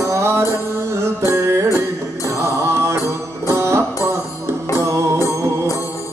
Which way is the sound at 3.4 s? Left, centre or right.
Right.